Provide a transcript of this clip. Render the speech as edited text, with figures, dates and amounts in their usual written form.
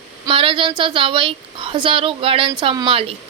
महाराजांचा जावई हजारो गाड्यांचा मालिक.